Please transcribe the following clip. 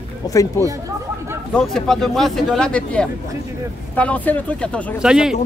On fait une pause. Donc c'est pas de moi, c'est de l'abbé Pierre. T'as lancé le truc? Attends, je regarde. Ça y est.